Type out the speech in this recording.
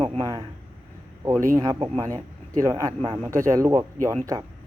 ออกมา O-ring hub ออกมาเนี่ย ที่เราอัดมามันก็จะลวกย้อนกลับ